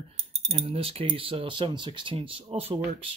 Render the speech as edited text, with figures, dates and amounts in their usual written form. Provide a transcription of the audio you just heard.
And in this case, 7/16 also works.